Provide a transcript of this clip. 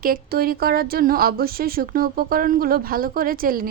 Cake তৈরি করার জন্য অবশ্যই শুকনো উপকরণগুলো ভালো করে চেলে।